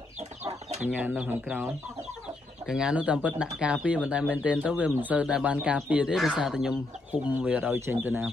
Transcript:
កងាននៅខាងក្រោយ កងាននោះតាមពិតដាក់ការពារ ប៉ុន្តែមែនទែនទៅវាមិនសូវដែលបានការពារទេ ដោយសារតែខ្ញុំហ៊ុំវាឲ្យចេញទៅណា។